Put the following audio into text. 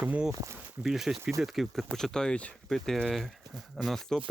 Чому більшість підлітків предпочитають пити нон-стоп?